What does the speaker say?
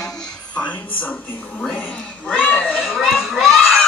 Find something red. Red, red, red.